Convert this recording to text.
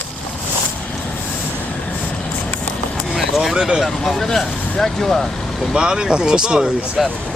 Добрий день. Добрий день. Як діла? Помаленьку, готові.